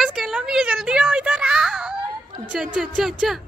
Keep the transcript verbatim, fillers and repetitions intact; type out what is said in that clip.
केला भी है, जल्दी आओ, इधर आओ। जा जा जा जा।